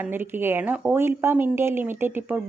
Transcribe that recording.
വന്നിരിക്കുകയാണ്. Oil palm India limited ഇപ്പോൾ.